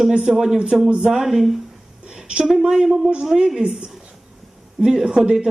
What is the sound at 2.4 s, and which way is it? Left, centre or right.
Speech, centre.